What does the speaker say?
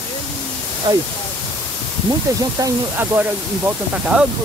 Aí. Muita gente tá indo agora em volta pra cá.